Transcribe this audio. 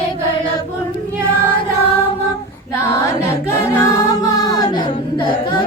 ಗಳ ಪುಣ್ಯ ರಾಮ ನಾನಕ ರಾಮಾನಂದ.